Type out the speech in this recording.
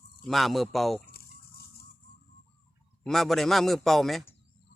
มามือเป่า มาบ่ได้มามือเป่าไหม